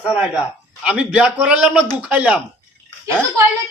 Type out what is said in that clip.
এটা আমি বিয়া করালাম না গু খাইলাম? কিছু কইলে।